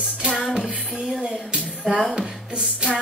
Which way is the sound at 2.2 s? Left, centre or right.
Right.